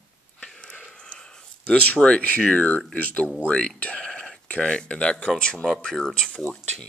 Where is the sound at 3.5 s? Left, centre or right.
Centre.